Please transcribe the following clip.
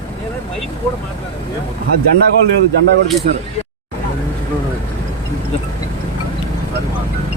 జెండా కూడా లేదు, జెండా కూడా తీసినారు.